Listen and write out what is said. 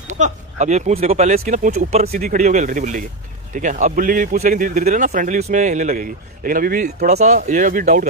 अब ये पूंछ देखो, पहले इसकी ना पूंछ ऊपर सीधी खड़ी होकर हिल रही थी बुल्ली की, ठीक है। अब बुल्ली की पूंछ लेकिन धीरे धीरे ना फ्रेंडली उसमें हिलने लगेगी, लेकिन अभी भी थोड़ा सा ये अभी डाउट।